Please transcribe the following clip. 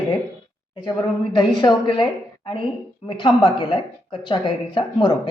त्याच्याबरोबर मी दही सर्व केलं आहे आणि मिठांबा केला आहे, कच्च्या कैरीचा मुरंबा.